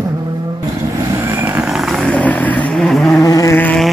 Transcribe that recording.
(no speech)